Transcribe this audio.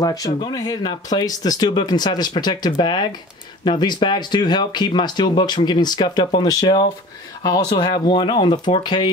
So I've gone ahead and I placed the steelbook inside this protective bag. Now these bags do help keep my steelbooks from getting scuffed up on the shelf. I also have one on the 4K.